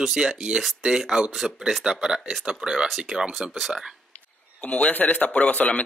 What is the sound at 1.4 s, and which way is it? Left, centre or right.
Speech, centre.